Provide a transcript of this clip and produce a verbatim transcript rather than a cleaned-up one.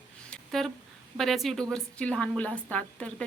तर बऱ्याच यूट्यूबर्सची लहान मुलं असतात, तर.